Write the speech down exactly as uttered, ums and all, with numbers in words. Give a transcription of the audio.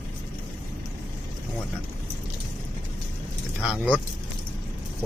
โน่นนะ เป็นทางรถ